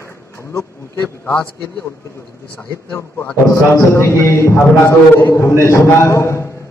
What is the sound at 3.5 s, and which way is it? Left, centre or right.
A man's voice, left.